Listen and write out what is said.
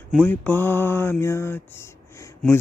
Мы память. Мы.